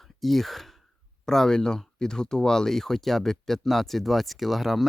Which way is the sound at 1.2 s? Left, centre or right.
Centre.